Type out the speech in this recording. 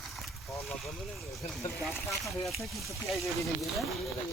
গাছ কাঁচা হয়ে আছে কিন্তু পেঁয়াজ রেডি হয়ে গেছে।